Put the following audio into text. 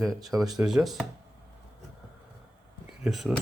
Çalıştıracağız. Görüyorsunuz.